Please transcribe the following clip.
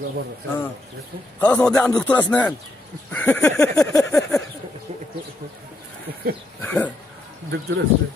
لا بره. خلاص نوديه عند دكتور أسنان. دكتور أسنان.